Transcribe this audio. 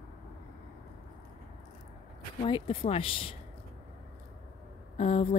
Quite the flush of